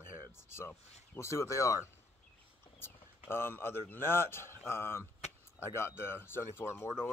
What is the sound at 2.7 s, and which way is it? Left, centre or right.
Speech, left.